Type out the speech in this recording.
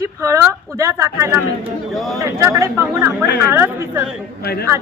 फळं उद्या चाखायला मिळतील. त्यांच्याकडे पाहून आपण आळस विसरतो.